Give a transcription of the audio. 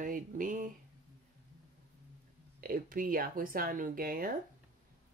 1,5. Epi apre sa nou genyen.